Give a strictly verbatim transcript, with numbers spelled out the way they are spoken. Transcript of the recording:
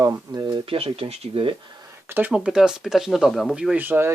y, pierwszej części gry. Ktoś mógłby teraz spytać, no dobra, mówiłeś, że